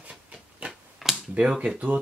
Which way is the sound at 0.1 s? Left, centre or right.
Centre.